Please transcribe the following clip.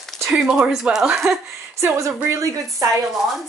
Two more as well. So it was a really good sale on.